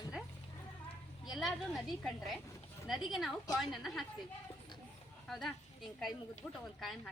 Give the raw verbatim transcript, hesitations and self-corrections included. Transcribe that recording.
ಅಂದ್ರೆ ಎಲ್ಲಾದ್ರೂ ನದಿ ಕಂಡ್ರೆ ನದಿಗೆ ನಾವು ಕಾಯಿನ್ ಅನ್ನ ಹಾಕ್ತೀವಿ, ಹೌದಾ? ಹಿಂಗ್ ಕೈ ಮುಗಿದ್ಬಿಟ್ಟು ಒಂದು ಕಾಯಿನ್.